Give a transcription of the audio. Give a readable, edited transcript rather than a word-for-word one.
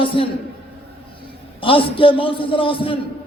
আছেন, আজকে মঞ্চে যারা আছেন।